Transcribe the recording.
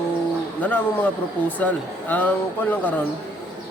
Nana mo mga proposal. Ang kuan lang karon.